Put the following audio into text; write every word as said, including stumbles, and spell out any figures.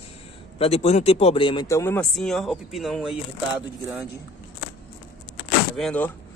Pra depois não ter problema. Então, mesmo assim, ó, ó o pepinão aí, retado de grande. Tá vendo, ó?